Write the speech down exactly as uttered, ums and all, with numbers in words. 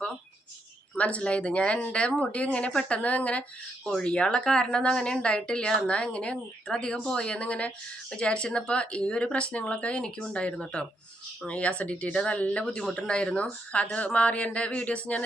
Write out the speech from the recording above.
മനസ്സിലായത്. ഞാൻ എൻ്റെ മുടി ഇങ്ങനെ പെട്ടെന്ന് ഇങ്ങനെ കൊഴിയാനുള്ള കാരണം അങ്ങനെ ഉണ്ടായിട്ടില്ല. എന്നാൽ ഇങ്ങനെ ഇത്ര അധികം പോയെന്ന് ഇങ്ങനെ വിചാരിച്ചിരുന്നപ്പോൾ ഈ ഒരു പ്രശ്നങ്ങളൊക്കെ എനിക്കും ഉണ്ടായിരുന്നു കേട്ടോ. ഈ അസിഡിറ്റിയുടെ നല്ല ബുദ്ധിമുട്ടുണ്ടായിരുന്നു. അത് മാറി. എൻ്റെ വീഡിയോസ് ഞാൻ.